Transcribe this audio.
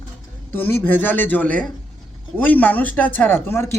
তুমি ভেজালে জলে, ওই মানুষটা ছাড়া তোমার কি।